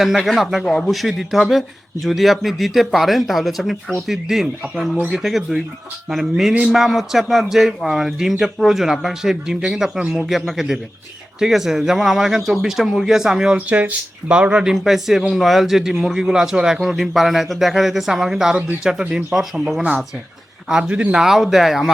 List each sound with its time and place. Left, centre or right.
0.2 s speech: centre
6.5 s speech: centre
6.7 s speech: centre
13.7 s speech: right; by 19.5 s centre
20.7 s speech: centre
21.2 s speech: centre